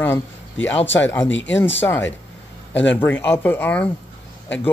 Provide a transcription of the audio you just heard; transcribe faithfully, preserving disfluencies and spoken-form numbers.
Around the outside on the inside, and then bring up an arm and go.